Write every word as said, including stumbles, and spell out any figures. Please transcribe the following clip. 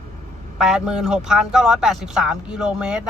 แปดหมื่นหกพันเก้าร้อยแปดสิบสาม กิโลเมตร